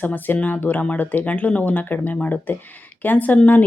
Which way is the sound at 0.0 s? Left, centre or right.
Left.